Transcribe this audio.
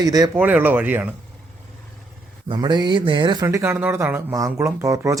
ഇതേപോലെയുള്ള വഴിയാണ്. നമ്മുടെ ഈ നേരെ ഫ്രണ്ടിൽ കാണുന്നിടത്താണ് മാങ്കുളം പവർ പ്രോജക്റ്റ്.